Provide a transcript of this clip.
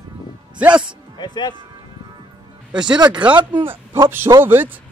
Servus! Hey, servus! Da steht da gerade ein Pop Shove-It.